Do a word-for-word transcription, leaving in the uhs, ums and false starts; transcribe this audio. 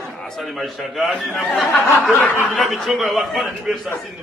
Sasa ni maisha gani na kwenda kuingilia michongo ya watu bwana, nipe elfu thelathini.